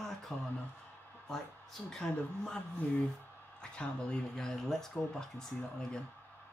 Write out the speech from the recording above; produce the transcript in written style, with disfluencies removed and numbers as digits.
Corner, like some kind of mad move. I can't believe it, guys. Let's go back and see that one again.